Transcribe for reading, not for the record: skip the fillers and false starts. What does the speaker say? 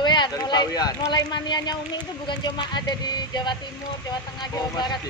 Dari Bawean. Nolai manianya Umi itu bukan cuma ada di Jawa Timur, Jawa Tengah, Jawa Barat.